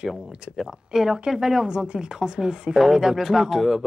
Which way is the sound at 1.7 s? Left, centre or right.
Right.